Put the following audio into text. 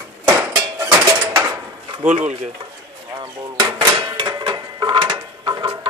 बोल बोल के। हाँ, बोल बोल।